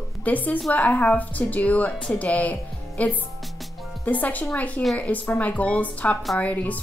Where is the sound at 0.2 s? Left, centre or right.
Left.